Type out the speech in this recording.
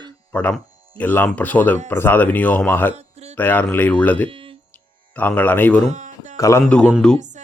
படம் எல்லாம் பிரசாத விநியோகமாக தயார் நிலையில் உள்ளது. தாங்கள் அனைவரும் கலந்து கொண்டு.